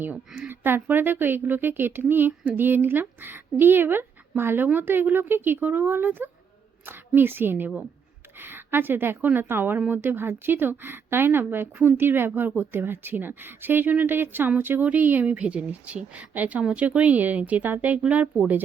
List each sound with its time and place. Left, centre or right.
0.4 s a woman's voice: right